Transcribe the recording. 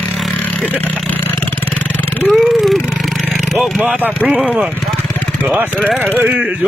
Ô, mata a turma, mano. Acelera aí.